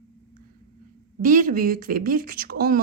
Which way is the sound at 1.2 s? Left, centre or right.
Right.